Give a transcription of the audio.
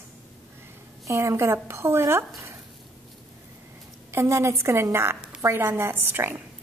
And I'm going to pull it up, and then it's going to knot right on that string.